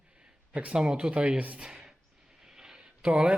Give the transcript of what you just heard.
Tak samo tutaj jest toaleta.